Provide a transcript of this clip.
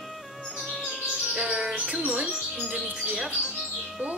كمون une demi-cuillère.